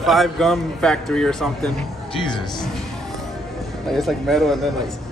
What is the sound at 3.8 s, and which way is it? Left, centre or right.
Speech, centre.